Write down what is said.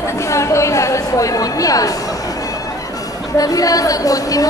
În al doilea Război Mondial. Răvilează continuă.